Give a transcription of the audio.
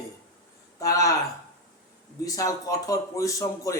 তারা বিশাল কঠোর পরিশ্রম করে।